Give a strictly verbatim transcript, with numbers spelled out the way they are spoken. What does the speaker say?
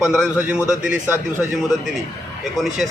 पंधरा दिवसाची मुदत दिली, सात दिवसाची मुदत दिली. एकोणीसशे.